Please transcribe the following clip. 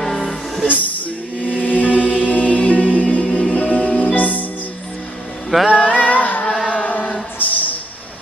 The seas that.